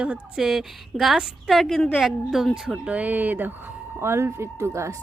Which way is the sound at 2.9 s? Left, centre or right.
Right.